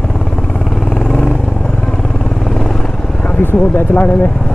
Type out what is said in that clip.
काफ़ी स्मूथ है चलाने में।